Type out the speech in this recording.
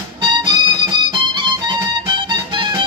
(no speech)